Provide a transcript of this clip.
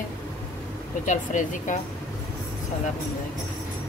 तो जलफ्रेजी का मसाला बन जाएगा।